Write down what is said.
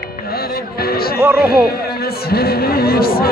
Wa rruxu.